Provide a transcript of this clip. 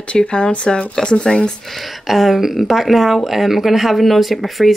£2, so I've got some things back now. I'm going to have a nosy at my freezer.